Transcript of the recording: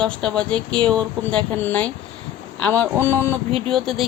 10টা বাজে, কেউ ওরকম দেখেন নাই। আমার অন্য অন্য ভিডিওতে।